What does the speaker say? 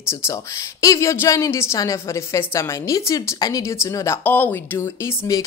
Tutor. If you're joining this channel for the first time, I need you to know that all we do is make